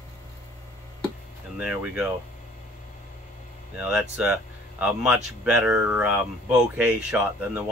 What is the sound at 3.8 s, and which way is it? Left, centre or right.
Speech, centre.